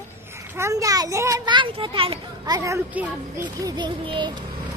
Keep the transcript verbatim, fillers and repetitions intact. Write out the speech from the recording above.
हम जा रहे हैं बाल कटाने और हम भी खरीदेंगे।